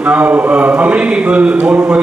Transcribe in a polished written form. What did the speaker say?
Now, how many people vote for